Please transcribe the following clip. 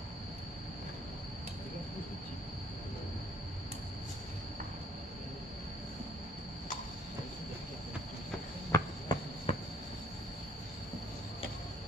(no speech)